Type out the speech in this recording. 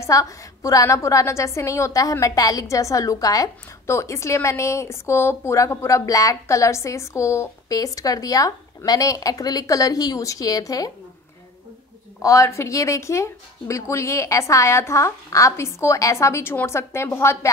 ऐसा पुराना पुराना जैसे नहीं होता है, मेटालिक जैसा लुक आए, तो इसलिए मैंने इसको पूरा का पूरा ब्लैक कलर से इसको पेस्ट कर दिया। मैंने एक्रिलिक कलर ही यूज किए थे। और फिर ये देखिए बिल्कुल ये ऐसा आया था। आप इसको ऐसा भी छोड़ सकते हैं, बहुत प्यारा।